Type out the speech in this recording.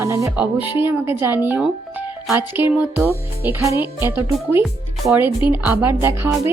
বানালে অবশ্যই আমাকে জানিও। আজকের মতো এখানে এতটুকুই, পরের দিন আবার দেখা হবে।